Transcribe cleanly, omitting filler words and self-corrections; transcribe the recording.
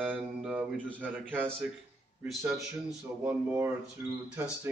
And we just had a cassock reception, so one more to testing.